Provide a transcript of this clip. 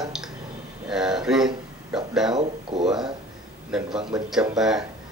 Riêng độc đáo của nền văn minh Champa.